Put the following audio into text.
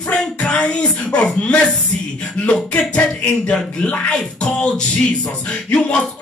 Different kinds of mercy located in the life called Jesus. You must